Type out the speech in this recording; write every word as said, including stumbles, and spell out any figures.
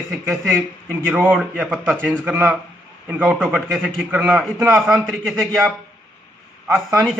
से कैसे इनकी रोड या पत्ता चेंज करना, इनका ऑटो कट कैसे ठीक करना, इतना आसान तरीके से कि आप आसानी से।